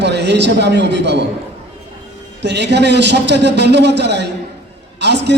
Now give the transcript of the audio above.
পড়ে, এই হিসেবে আমি অভিভাবক। তো এখানে সবচাইতে ধন্যবাদ জানাই আজকে।